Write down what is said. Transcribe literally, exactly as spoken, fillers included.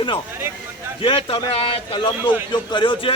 જે તમે આ કલમનો ઉપયોગ કર્યો છે.